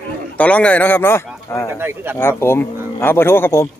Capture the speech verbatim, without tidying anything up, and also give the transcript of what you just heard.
ต่อรองได้เนาะครับเนาะอ่า กันได้คือกัน ครับผมเอาเบอร์โทรครับผม